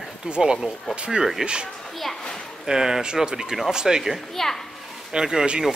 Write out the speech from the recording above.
Toevallig nog wat vuurwerk is. Ja. Zodat we die kunnen afsteken. Ja. En dan kunnen we zien of